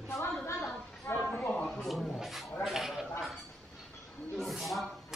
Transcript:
小王子。